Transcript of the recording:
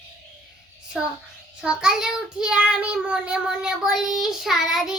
সকালে উঠিয়া আমি মনে মনে বলি, সারাদিন।